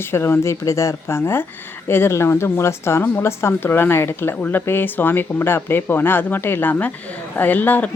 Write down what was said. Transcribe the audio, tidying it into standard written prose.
ஈஸ்வரர் வந்து இப்படி தான் இருப்பாங்க. எதிரில் வந்து மூலஸ்தானத்துலலாம் நான் எடுக்கல. உள்ளே போய் சுவாமி கும்பிட அப்படியே போனேன். அது மட்டும் இல்லாமல் எல்லாருக்கும்.